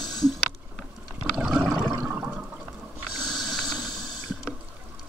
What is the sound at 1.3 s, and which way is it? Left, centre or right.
Water, centre.